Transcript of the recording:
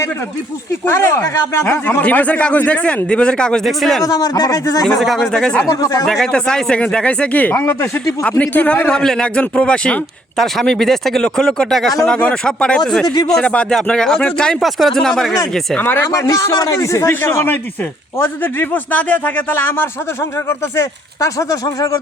Divorce কি কই? আরে কাকা, আপনি হ্যাঁ, আমার ডিভোর্সের কাগজ দেখছেন? ডিভোর্সের কাগজ দেখছিলেন? কাগজ আমার দেখাইতে চাইছে। ডিভোর্সের কাগজ দেখাইছে, দেখাইতে চাইছে, কিন্তু দেখাইছে কি? বাংলাদেশে ডিভোর্স আপনি কিভাবে ভাবলেন একজন প্রবাসী তার স্বামী বিদেশ থেকে লক্ষ লক্ষ টাকা সোনা গহনা সব পাঠাইতেছে, সেটা বাদ দিয়ে আপনাকে আপনার টাইম পাস করার জন্য আমার কাছে গেছে। আমার একবার নিঃস্ব বানাই দিছে। বিশ্ব বানাই দিছে। ও যদি ডিভোর্স না দিয়ে থাকে তাহলে আমার সাথে সংসার করতেছে, তার সাথে সংসার।